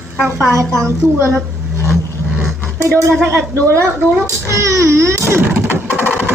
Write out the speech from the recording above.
ต่างฝ่ายต่างสู้กันครับ ไม่โดนแล้วสักอันโดนแล้วโดนแล้ว